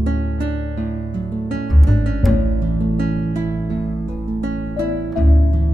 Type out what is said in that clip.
(no speech)